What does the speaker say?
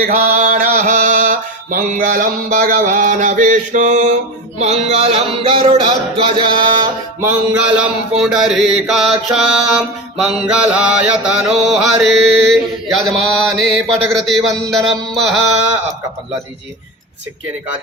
घाणः। मंगलम भगवान विष्णु मंगलम गरुड़ध्वज मंगलम पुंडरीकाक्षां मंगलाय तनो हरे। यजमाने पटकृति वंदनम महा। आपका पल्ला दीजिए, सिक्के निकाल।